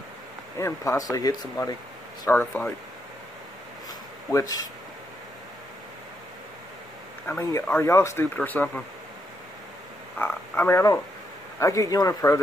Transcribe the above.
And possibly hit somebody, start a fight. Which, I mean, are y'all stupid or something? I mean, I get you want to protest.